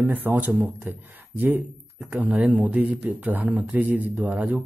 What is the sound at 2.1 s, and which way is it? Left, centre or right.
A man's voice, right.